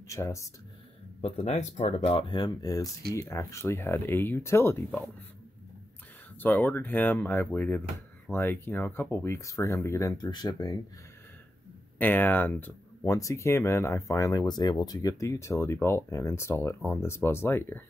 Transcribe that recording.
chest. But the nice part about him is he actually had a utility belt. So I ordered him. I've waited like, you know, a couple weeks for him to get in through shipping. And once he came in, I finally was able to get the utility belt and install it on this Buzz Lightyear.